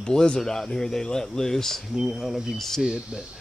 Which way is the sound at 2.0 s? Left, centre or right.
Centre.